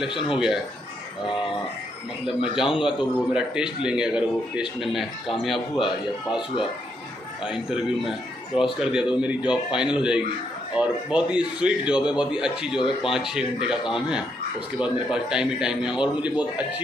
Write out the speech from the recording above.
Selection हो गया है। मतलब मैं जाऊंगा तो वो मेरा टेस्ट लेंगे, अगर वो टेस्ट में मैं कामयाब हुआ या पास हुआ, इंटरव्यू में क्रॉस कर दिया तो मेरी जॉब फाइनल हो जाएगी। और बहुत ही स्वीट जॉब है, बहुत ही अच्छी जॉब है, 5-6 घंटे का काम है, उसके बाद मेरे पास टाइम ही टाइम है और मुझे बहुत अच्छी।